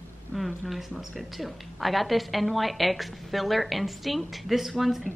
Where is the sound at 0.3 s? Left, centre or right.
Left.